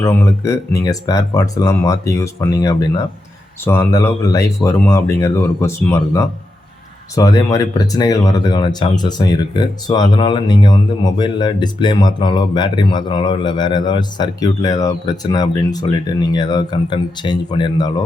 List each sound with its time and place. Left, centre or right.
0.0 s speech: centre